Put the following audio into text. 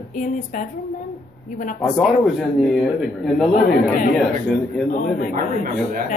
In his bedroom then? You went up the I thought it was in the living room. In the living room, yes, in the living room. I remember that.